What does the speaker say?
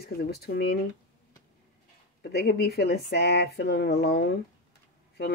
Because it was too many. But they could be feeling sad, feeling alone, feeling